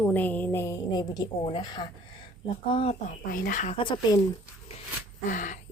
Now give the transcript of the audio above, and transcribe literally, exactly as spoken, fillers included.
ในในในวิดีโอนะคะ แล้วก็ต่อไปนะคะก็จะเป็น อ่า